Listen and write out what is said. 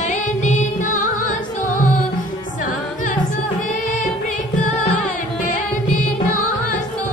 नयनी नासो, संग सोहे मृग नयनी नासो।